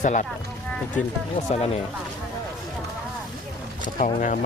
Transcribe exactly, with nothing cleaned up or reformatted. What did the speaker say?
สลัดไปกินโอ้สลัดเนี่ย กะเพรางาม